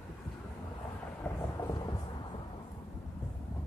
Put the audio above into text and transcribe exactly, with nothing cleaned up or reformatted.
(no speech)